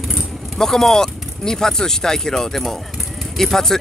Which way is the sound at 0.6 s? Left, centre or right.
Centre.